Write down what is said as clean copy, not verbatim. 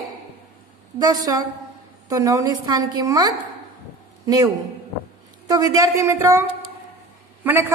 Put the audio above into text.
દશક, તો 9ની સ્થાન કિંમત 90. તો વિદ્યાર્થી મિત્રો, મને